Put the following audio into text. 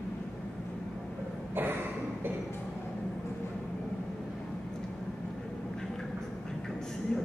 I can't see.